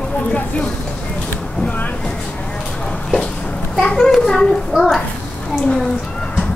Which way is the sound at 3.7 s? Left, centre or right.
Centre.